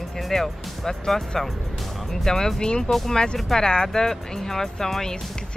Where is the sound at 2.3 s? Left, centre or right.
Centre.